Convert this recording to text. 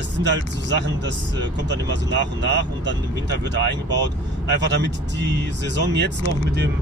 Das sind halt so Sachen, das kommt dann immer so nach und nach und dann im Winter wird er eingebaut. Einfach damit die Saison jetzt noch mit dem